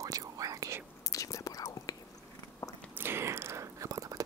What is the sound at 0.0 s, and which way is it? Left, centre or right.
Whispering, right.